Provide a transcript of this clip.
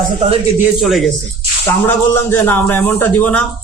তাদেরকে দিয়ে চলে গেছে। তো আমরা বললাম যে না, আমরা এমনটা দিব না।